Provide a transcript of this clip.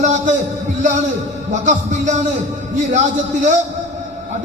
തലാഖ് ബില്ലാണ്, വഖഫ് ബില്ലാണ്. ഈ രാജ്യത്തിലെ.